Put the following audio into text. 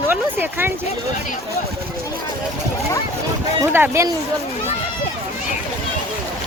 ઓલું છે, ખાંડ છે. હું તાર બેન નું.